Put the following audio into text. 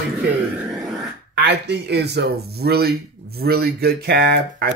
Cage. I think it's a really, really good cab. I